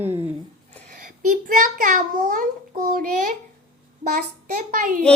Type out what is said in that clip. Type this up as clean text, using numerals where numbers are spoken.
পিঁপড়া কেমন করে বাঁচতে পারল?